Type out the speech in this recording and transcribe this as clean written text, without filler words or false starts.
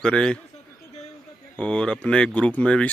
करें और अपने ग्रुप में भी।